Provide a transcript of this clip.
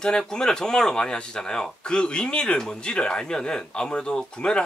인터넷 구매를 정말로 많이 하시잖아요. 그 의미를 뭔지를 알면은 아무래도 구매를